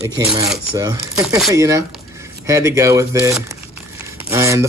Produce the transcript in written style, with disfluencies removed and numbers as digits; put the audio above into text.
It came out, so, you know, had to go with it. And the